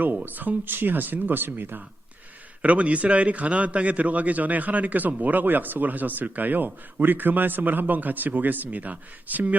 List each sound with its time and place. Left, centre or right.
0.3 s a man's voice: right
2.6 s a man's voice: right